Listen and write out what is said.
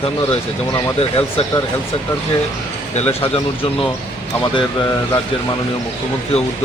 রয়েছে, যেমন আমাদের হেলথ সেক্টরকে ঢেলে সাজানোর জন্য আমাদের রাজ্যের মাননীয় মুখ্যমন্ত্রীও উদ্যোগ।